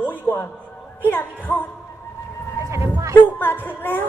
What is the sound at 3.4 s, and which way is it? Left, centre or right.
Speech, left.